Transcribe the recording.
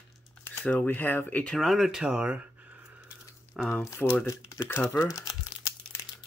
So we have a Tyranitar for the cover.